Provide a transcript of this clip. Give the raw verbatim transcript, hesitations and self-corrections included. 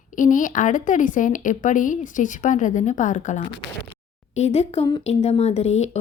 இனி அடுத்த டிசைன் எப்படி ஸ்டிச் பண்ணுறதுன்னு பார்க்கலாம். இதுக்கும் இந்த மாதிரி.